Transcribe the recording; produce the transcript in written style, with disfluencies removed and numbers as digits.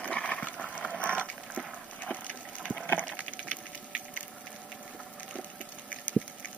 (no speech)